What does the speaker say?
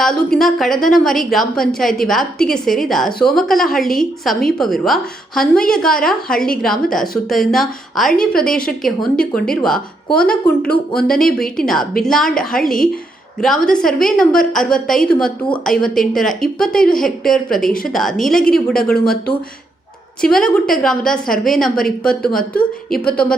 ತಾಲೂಕಿನ ಕಡದನಮರಿ ಗ್ರಾಮ ಪಂಚಾಯಿತಿ ವ್ಯಾಪ್ತಿಗೆ ಸೇರಿದ ಸೋಮಕಲಹಳ್ಳಿ ಸಮೀಪವಿರುವ ಹನುಮಯ್ಯಗಾರ ಹಳ್ಳಿ ಗ್ರಾಮದ ಸುತ್ತಲಿನ ಅರಣ್ಯ ಪ್ರದೇಶಕ್ಕೆ ಹೊಂದಿಕೊಂಡಿರುವ ಕೋನಕುಂಟ್ಲು 1ನೇ ಬೀಟಿನ ಬಿಲ್ಲಾಂಡ್ ಹಳ್ಳಿ ಗ್ರಾಮದ ಸರ್ವೆ ನಂಬರ್ 65 ಮತ್ತು 58ರ 25 ಹೆಕ್ಟೇರ್ ಪ್ರದೇಶದ ನೀಲಗಿರಿ ಬುಡಗಳು ಮತ್ತು ಚಿಮಲಗುಟ್ಟ ಗ್ರಾಮದ ಸರ್ವೆ ನಂಬರ್ 20 ಮತ್ತು 29.